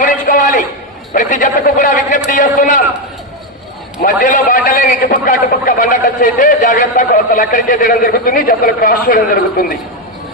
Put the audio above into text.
గమనించుకోవాలి. ప్రతి జతకు కూడా విజ్ఞప్తి చేస్తున్నాం. మధ్యలో బాటలేని ఇటుపక్క అటుపక్క బండ టచ్ అయితే జాగ్రత్త, కొలతలు అక్కడికే తీయడం జరుగుతుంది. జతలు క్రాస్ చేయడం జరుగుతుంది.